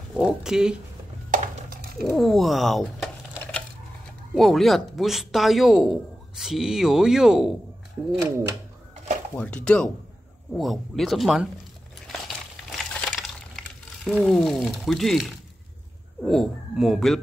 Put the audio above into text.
Oke. Wow. Wow, lihat bus Tayo. Si Yoyo. Wow. Wadidaw. Wow, lihat teman. Wow, widih. Wow, mobil.